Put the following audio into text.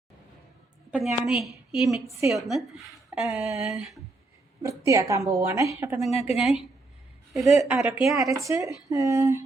അപ്പം ഞാനേ ഈ മിക്സി ഒന്ന് വൃത്തിയാക്കാൻ പോവുകയാണേ. അപ്പം നിങ്ങൾക്ക് ഞാൻ ഇത് ആരൊക്കെ അരച്ച്.